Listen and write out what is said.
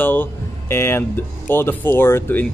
And all the four to